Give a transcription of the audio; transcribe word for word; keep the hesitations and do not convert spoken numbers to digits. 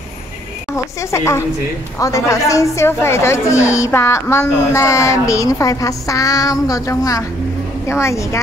好消息啊！我哋頭先消費咗二百蚊咧，免費泊三個鐘啊！因為而家。